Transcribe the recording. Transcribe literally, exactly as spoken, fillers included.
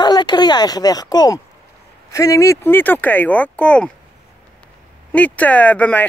Ga lekker je eigen weg, kom. Vind ik niet, niet oké hoor, kom. Niet uh, bij mij.